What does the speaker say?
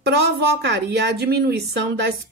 Provocaria a diminuição das